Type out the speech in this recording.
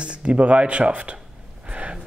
Die Bereitschaft.